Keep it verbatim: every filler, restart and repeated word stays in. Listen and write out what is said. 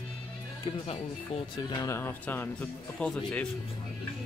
Given the fact we were four two down at half time, it's a, a positive.